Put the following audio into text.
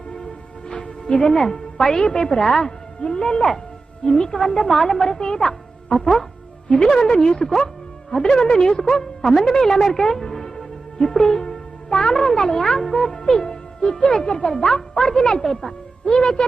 இது என்ன பழைய பேப்பரா? இல்ல இல்ல, இன்னைக்கு வந்த மாலை முரசே தான். அப்போ இதுல வந்த நியூஸுக்கும் அதுல வந்த நியூஸுக்கும் சம்பந்தமே இல்லாம இருக்க, எப்படி? தாமரம் தலையா குப்பி சித்தி வச்சிருக்கிறது தான் ஒரிஜினல் பேப்பர். நீ வச்சிருக்கிறது.